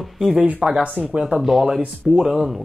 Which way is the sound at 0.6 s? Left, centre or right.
Right.